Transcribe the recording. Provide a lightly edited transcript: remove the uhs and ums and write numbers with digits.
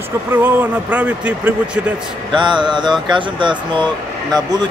Prvo ovo napraviti i privući deci. Da, a da vam kažem da smo na budući